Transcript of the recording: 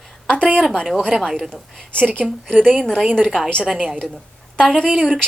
അത്രയേറെ മനോഹരമായിരുന്നു. ശരിക്കും ഹൃദയം നിറയുന്നൊരു കാഴ്ച തന്നെയായിരുന്നു. തഴവയിലെ ഒരു